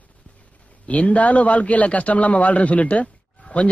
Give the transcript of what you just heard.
இந்த ஆளு வாழ்க்கையில கஷ்டம் இல்லாம வாழ்றேன்னு சொல்லிட்டு. கொஞ்ச.